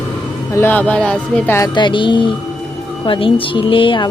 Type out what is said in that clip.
হলো আবার আসবে তাড়াতাড়ি, কদিন ছিলে।